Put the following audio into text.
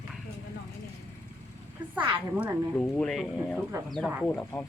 คือสาแถมมื้อนั้นแม่ รู้แล้ว ไม่ต้องพูดหรอกเพราะ